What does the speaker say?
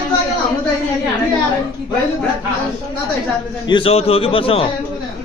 यो चौथो हो कि पञ्चम हो?